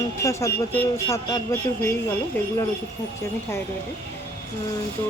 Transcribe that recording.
6-7 বছর, 7-8 বছর হয়েই গেল রেগুলার ওষুধ খাচ্ছি আমি থাইরয়েডের। তো।